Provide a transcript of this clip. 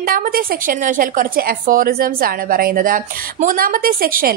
രണ്ടാമത്തെ സെക്ഷൻ എന്ന് വെച്ചാൽ കുറച്ച് അഫോറിസംസ് ആണ് പറയുന്നത്. മൂന്നാമത്തെ സെക്ഷൻ.